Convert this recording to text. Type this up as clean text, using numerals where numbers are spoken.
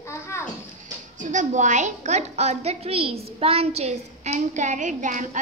A house. So the boy cut out the trees, branches and carried them.